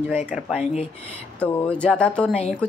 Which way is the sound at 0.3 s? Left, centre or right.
Centre.